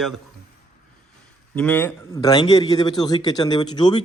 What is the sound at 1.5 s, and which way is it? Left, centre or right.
Speech, centre.